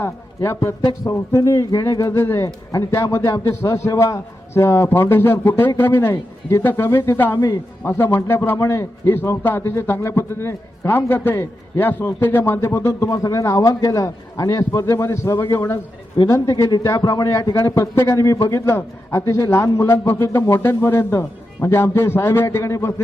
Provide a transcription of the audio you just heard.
या प्रत्येक संस्थेने घेणे गरजेचे आहे आणि त्यामध्ये आमचे सहसेवा फाउंडेशन कुठेही कमी नाही. जिथं कमी तिथं आम्ही, असं म्हटल्याप्रमाणे ही संस्था अतिशय चांगल्या पद्धतीने काम करते. या संस्थेच्या माध्यमातून तुम्हाला सगळ्यांना आवाहन केलं आणि या स्पर्धेमध्ये सहभागी होण्यास विनंती केली. त्याप्रमाणे या ठिकाणी प्रत्येकाने मी बघितलं, अतिशय लहान मुलांपासून तर मोठ्यांपर्यंत, म्हणजे आमचे साहेब या ठिकाणी बसले.